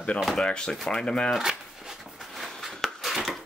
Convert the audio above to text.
Been able to actually find them at.